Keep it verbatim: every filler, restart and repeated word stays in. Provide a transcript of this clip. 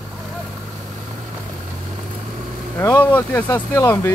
E ovo ti je sa stilom bi.